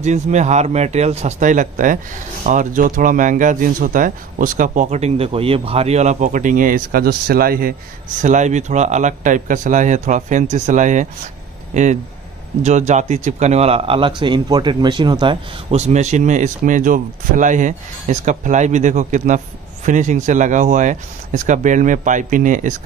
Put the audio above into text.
Jeans में हर material सस्ता ही लगता है और जो थोड़ा महंगा जीन्स होता है उसका पॉकेटिंग देखो, ये भारी वाला पॉकेटिंग है। इसका जो सिलाई है, सिलाई भी थोड़ा अलग टाइप का सिलाई है, थोड़ा फैंसी सिलाई है। ये जो जाति चिपकाने वाला अलग से इंपोर्टेड मशीन होता है, उस मशीन में इसमें जो फ्लाई है, इसका फ्लाई भी देखो कितना फिनिशिंग से लगा हुआ है। इसका बेल्ट में पाइपिंग है। इसका।